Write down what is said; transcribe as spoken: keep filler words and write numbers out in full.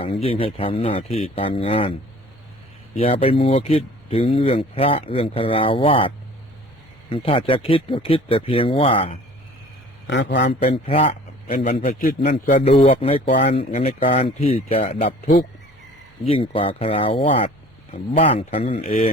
ยิ่งให้ทำหน้าที่การงาน อย่าไปมัวคิดถึงเรื่องพระเรื่องฆราวาส ถ้าจะคิดก็คิดแต่เพียงว่า ความเป็นพระเป็นบรรพชิตนั้นสะดวกในการในการที่จะดับทุกข์ ยิ่งกว่าฆราวาสบ้างเท่านั้นเอง